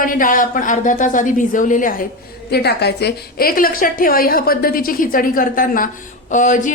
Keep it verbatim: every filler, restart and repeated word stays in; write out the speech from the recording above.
आणि डाळ आपण अर्धा तास आधी भिजवलेले आहेत, ते टाकायचे. एक लक्षात ठेवा, ह्या पद्धतीची खिचडी करताना जी.